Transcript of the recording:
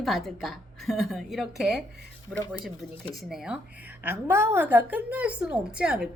받을까? 이렇게 물어보신 분이 계시네요. 악마화가 끝날 수는 없지 않을까?